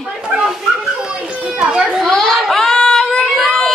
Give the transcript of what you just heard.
Oh,